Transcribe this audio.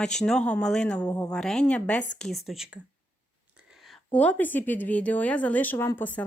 Смачного малинового варення без кісточки. У описі під відео я залишу вам посилання.